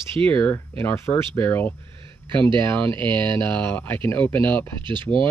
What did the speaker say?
Here in our first barrel, come down and I can open up just one.